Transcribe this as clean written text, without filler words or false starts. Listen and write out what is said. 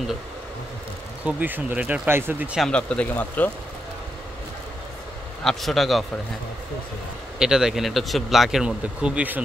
সুন্দর, খুবই সুন্দর। এটার প্রাইসও দিচ্ছি আমরা আপনাদেরকে মাত্র 800 টাকা অফারে। হ্যাঁ, এটা দেখেন, এটা হচ্ছে ব্ল্যাকের মধ্যে, খুবই সুন্দর।